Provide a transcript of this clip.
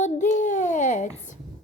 Молодець.